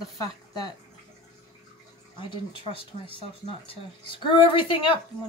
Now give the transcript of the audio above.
The fact that I didn't trust myself not to screw everything up.